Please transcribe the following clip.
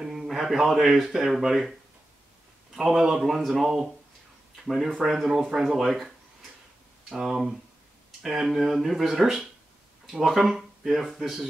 And happy holidays to everybody. All my loved ones and all my new friends and old friends alike. And new visitors, welcome. If this is